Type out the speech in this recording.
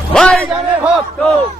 ভাইজানের ভক্ত।